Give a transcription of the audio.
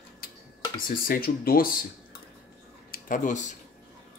Você sente o doce. Tá doce.